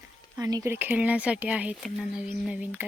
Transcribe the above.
आणि इकडे खेळण्यासाठी आहे त्यांना नवीन नवीन काय.